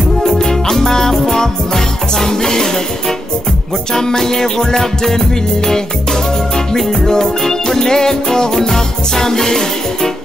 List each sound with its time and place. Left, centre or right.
0.3 s music: centre
3.9 s music: left
6.5 s music: centre